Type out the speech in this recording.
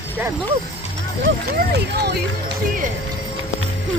Dad, look! Look, hurry! Oh, you didn't see it.